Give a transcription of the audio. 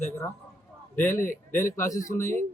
దగ్గర daily daily classes ఉన్నాయి.